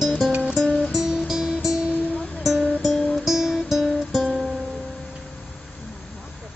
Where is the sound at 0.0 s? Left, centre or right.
Centre.